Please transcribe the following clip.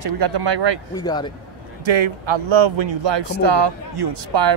We got the mic right? We got it. Dave, I love when you lifestyle, you inspire.